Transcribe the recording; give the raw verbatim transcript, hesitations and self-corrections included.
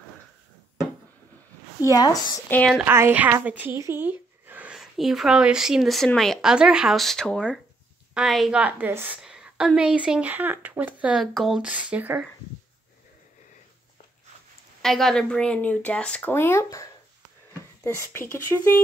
Yes, and I have a T V. You probably have seen this in my other house tour. I got this amazing hat with the gold sticker. I got a brand new desk lamp, this Pikachu thing.